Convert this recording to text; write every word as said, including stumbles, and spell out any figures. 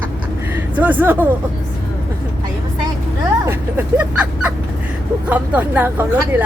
สู้สู้ ไผมาแทรกกูเด้อ กูคำตอนนางขับรถนี่แหละ.